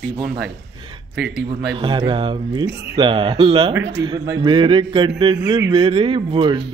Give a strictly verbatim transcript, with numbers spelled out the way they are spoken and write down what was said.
T-bone भाई, फिर T-bone भाई बोलते हैं, हरामी साला, फिर टीबोन भाई मेरे कंटेंट में मेरे ही बोर्ड।